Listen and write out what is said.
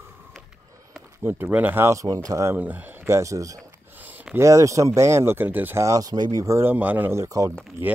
Went to rent a house one time, and the guy says, yeah, there's some band looking at this house. Maybe you've heard of them. I don't know. They're called